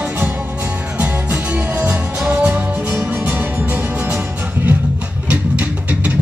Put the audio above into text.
(no speech)